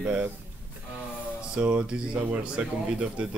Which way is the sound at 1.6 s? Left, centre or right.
Centre.